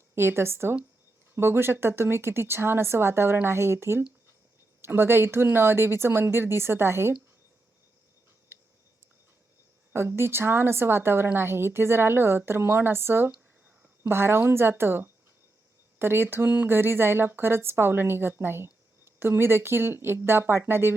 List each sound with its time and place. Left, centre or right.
0.2 s a woman's voice: right
9.9 s a woman's voice: right